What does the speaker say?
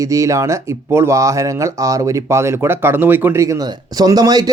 രീതിയിലാണ് ഇപ്പോൾ വാഹനങ്ങൾ ആറുവരിപ്പാതയിൽ കൂടെ കടന്നുപോയിക്കൊണ്ടിരിക്കുന്നത്. സ്വന്തമായിട്ട്.